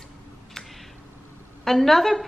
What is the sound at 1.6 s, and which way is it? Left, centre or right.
Speech, centre.